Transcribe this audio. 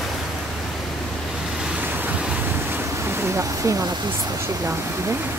Arriva fino alla pista ciclabile.